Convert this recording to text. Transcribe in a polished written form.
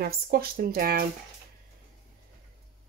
I've squashed them down.